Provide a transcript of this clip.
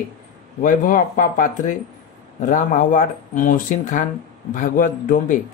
Vaibhav Appa Patre, Ram Awhad, Mohsin Khan, Bhagwat Dombe.